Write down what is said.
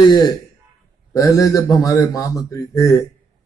ये पहले जब हमारे महामंत्री थे।